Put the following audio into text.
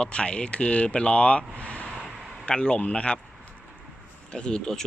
รถไถคือเป็นล้อ กันหล่มนะครับ ก็คือตัวชุด